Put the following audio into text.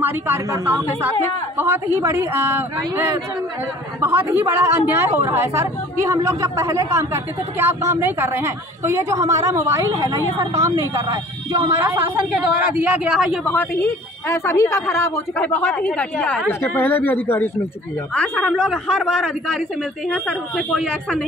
हमारी कार्यकर्ताओं के साथ में बहुत ही बड़ा अन्याय हो रहा है सर, कि हम लोग जब पहले काम करते थे तो क्या आप काम नहीं कर रहे हैं? तो ये जो हमारा मोबाइल है ना, ये सर काम नहीं कर रहा है। जो हमारा शासन के द्वारा दिया गया है ये बहुत ही सभी का खराब हो चुका है, बहुत ही घटिया है। इसके पहले भी अधिकारी से मिल चुकी है आप? हाँ सर, हम लोग हर बार अधिकारी से मिलते हैं सर, उसमें कोई एक्शन नहीं।